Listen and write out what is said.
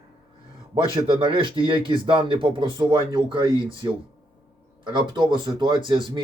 Бачите, нарешті є якісь дані по просуванню українців. Раптова ситуація змінюється.